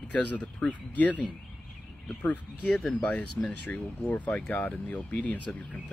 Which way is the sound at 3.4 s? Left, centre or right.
Left.